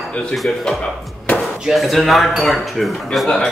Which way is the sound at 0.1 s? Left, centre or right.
Centre.